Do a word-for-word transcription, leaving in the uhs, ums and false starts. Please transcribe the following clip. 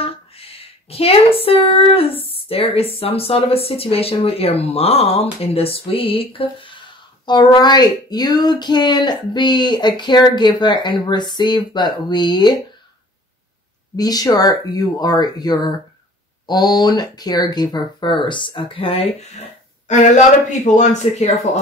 Cancers, there is some sort of a situation with your mom in this week. All right, you can be a caregiver and receive, but we be sure you are your own caregiver first, okay? And a lot of people want to care for